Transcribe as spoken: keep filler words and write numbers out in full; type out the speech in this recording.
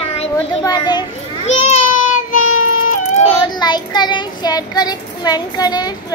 वो दबा दें और लाइक करें, शेयर करें, कमेंट करें।